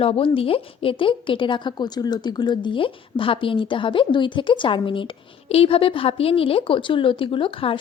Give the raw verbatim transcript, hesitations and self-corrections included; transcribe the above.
লবণ দিয়ে এতে কেটে রাখা কচুর লতিগুলো দিয়ে ভাপিয়ে নিতে হবে দুই থেকে চার মিনিট। এইভাবে ভাপিয়ে নিলে কচুর লতিগুলো খাওয়ার।